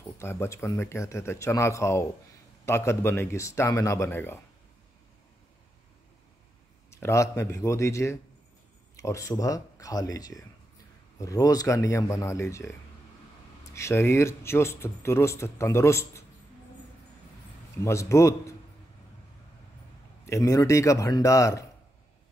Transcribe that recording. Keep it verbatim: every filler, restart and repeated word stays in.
होता है। बचपन में कहते थे चना खाओ, ताकत बनेगी, स्टैमिना बनेगा। रात में भिगो दीजिए और सुबह खा लीजिए। रोज़ का नियम बना लीजिए। शरीर चुस्त दुरुस्त तंदुरुस्त मजबूत, इम्यूनिटी का भंडार।